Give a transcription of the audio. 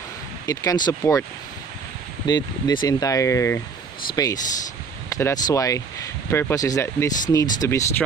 It can support this entire space. So that's why purpose is that this needs to be strong.